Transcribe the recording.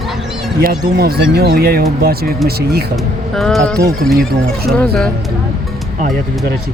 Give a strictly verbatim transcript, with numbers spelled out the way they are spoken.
Я думав за нього, я його бачив, як ми ще їхали. А, А толку мені думав, що ми за Ну да. нього думав. А, я тобі, до речі,